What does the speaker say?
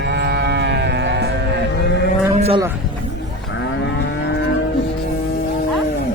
चला.